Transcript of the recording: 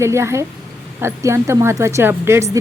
आहे. अत्यंत महत्त्वाचे अपडेट्स.